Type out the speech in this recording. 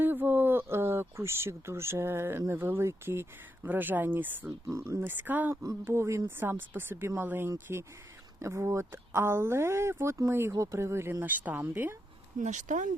Кущик дуже невеликий, врожайність низька, бо він сам по собі маленький. Вот. Але от ми його привили на штамбі. На штамбі.